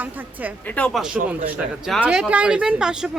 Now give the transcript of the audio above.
দাম থাকছে? এটাও 550 টাকা। যা যেটাই নেবেন 550।